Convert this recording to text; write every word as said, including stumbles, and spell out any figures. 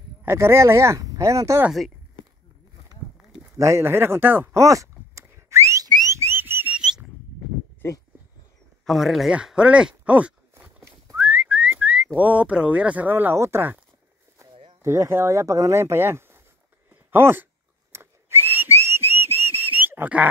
Hay que arreglarlas ya. Ahí andan todas, sí. Las, las hubieras contado. ¡Vamos! Sí. Vamos a arreglarlas ya. ¡Órale! ¡Vamos! Oh, pero hubiera cerrado la otra. Te hubieras quedado allá para que no la den para allá. ¡Vamos! Acá.